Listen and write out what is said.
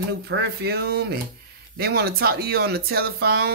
New perfume, and they want to talk to you on the telephone.